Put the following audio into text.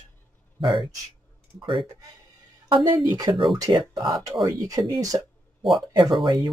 merge group. And then you can rotate that, or you can use it whatever way you